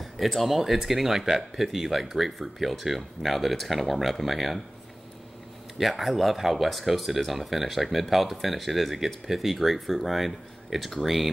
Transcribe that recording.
It's getting like that pithy, like grapefruit peel too, now that it's kind of warming up in my hand. Yeah, I love how West Coast it is on the finish. Like mid-palate to finish, it is. It gets pithy grapefruit rind. It's green.